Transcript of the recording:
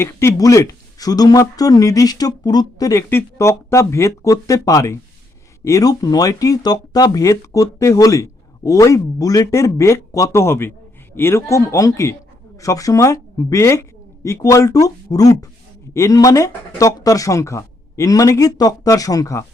একটি বুলেট শুধুমাত্র নির্দিষ্ট পুরুত্বের একটি তক্তা ভেদ করতে পারে। এরূপ 9টি তক্তা ভেদ করতে হলে ওই বুলেটের বেগ কত হবে? এরকম অঙ্কে সবসময় বেগ equal to root N মানে তক্তার সংখ্যা, এন মানে কি তক্তার সংখ্যা।